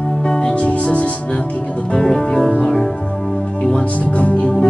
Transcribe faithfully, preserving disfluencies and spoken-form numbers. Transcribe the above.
And Jesus is knocking at the door of your heart. He wants to come in.